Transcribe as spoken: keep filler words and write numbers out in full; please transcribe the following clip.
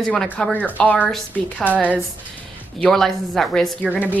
You wanna cover your arse because your license is at risk. You're gonna be